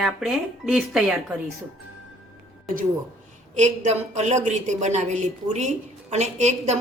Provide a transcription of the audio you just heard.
આપણે ડીશ તૈયાર કરીશું. જુઓ, એકદમ અલગ રીતે બનાવેલી પૂરી અને એકદમ.